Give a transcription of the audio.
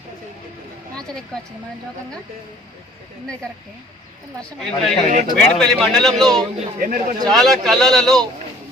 Nature ఎక్కువ వచ్చింది. మనం జోకంగా ఉన్నది కరెక్టే, కానీ వర్షం. మేడిపల్లి మండలంలో చాలా కళ్ళలలో.